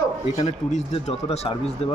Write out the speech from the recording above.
এখানে ট্যুরিস্টদের যতটা সার্ভিস দেওয়ার।